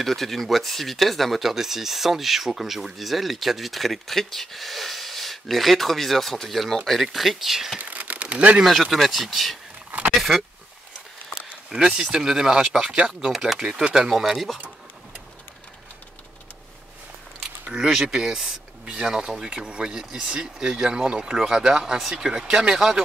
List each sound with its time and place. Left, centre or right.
0.0 s speech: centre
7.8 s a sound: right
8.6 s speech: centre
9.8 s vehicle: right
11.7 s speech: centre
13.6 s speech: centre
17.8 s speech: centre